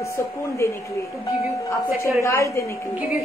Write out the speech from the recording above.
सुकून देने के लिए, To give you आपको चंगाई देने के लिए। Give you.